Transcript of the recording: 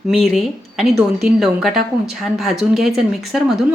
मिरे आणि 2-3 लवंगा टाकून छान भाजून घ्यायचं आणि मिक्सरमधून.